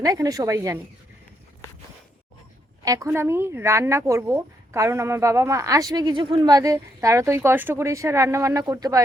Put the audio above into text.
না, এখানে সবাই জানে। এখন আমি রান্না করব, কারণ আমার বাবা মা আসবে কিছুক্ষণ বাদে, তারা তো ওই কষ্ট করে এসে রান্না বান্না করতে পারবে।